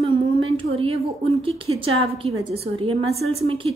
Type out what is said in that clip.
में मूवमेंट हो रही है वो उनकी खिंचाव की वजह से हो रही है। मसल्स में।